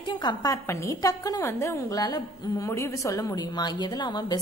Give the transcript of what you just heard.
Compare பண்ணி டக்குன்னு வந்து உங்களால முடிவு சொல்ல முடியுமா, எதுல அவன் பெஸ்ட்?